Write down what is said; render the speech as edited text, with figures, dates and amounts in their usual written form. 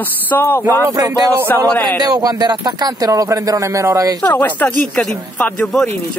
So Non lo prendevo quando era attaccante, non lo prenderò nemmeno ora che Però questa chicca di Fabio Borini.